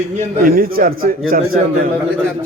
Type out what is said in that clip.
ഇനി ചർച്ച.